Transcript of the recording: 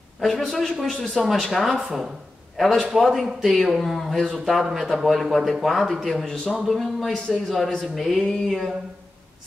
As pessoas de constituição mais kapha, elas podem ter um resultado metabólico adequado em termos de sono, dormindo umas 6 horas e meia,